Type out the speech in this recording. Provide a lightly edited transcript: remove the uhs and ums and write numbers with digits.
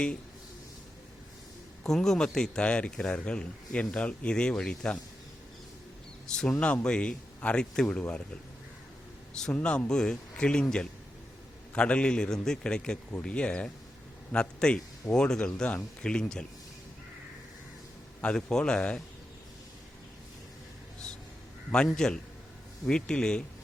குங்குமத்தை தயாரிக்கிறார்கள் என்றால் இதே வழிதான். சுண்ணாம்பை அரைத்து விடுவார்கள். சுண்ணாம்பு கிளிஞ்சல், கடலில் இருந்து கிடைக்கக்கூடிய நத்தை ஓடுகள் தான் கிளிஞ்சல். அதுபோல மஞ்சள் வீட்டிலே.